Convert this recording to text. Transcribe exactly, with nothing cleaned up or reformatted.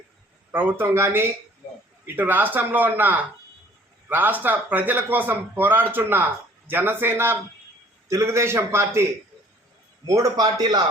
ప్రభుత్వం కానీ, ఇటు రాష్ట్రంలో ఉన్న రాష్ట్ర ప్రజల కోసం పోరాడుతున్న జనసేన, తెలుగుదేశం పార్టీ మూడు పార్టీల.